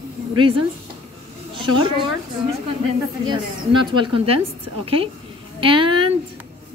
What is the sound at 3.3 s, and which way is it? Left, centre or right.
A woman's voice, centre.